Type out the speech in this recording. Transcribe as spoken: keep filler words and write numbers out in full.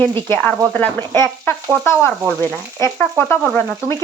দিকে আর বলতে লাগলো, একটা কথাও আর বলবে না, একটা কথা বলবে না তুমি।